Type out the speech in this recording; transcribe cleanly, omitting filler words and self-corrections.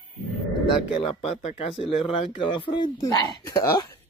¿Verdad que la pata casi le arranca la frente? ¿Ah?